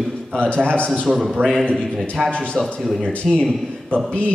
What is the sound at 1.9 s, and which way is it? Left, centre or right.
A man's voice, centre.